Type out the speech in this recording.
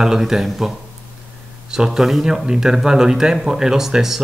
Di tempo. Sottolineo, l'intervallo di tempo è lo stesso.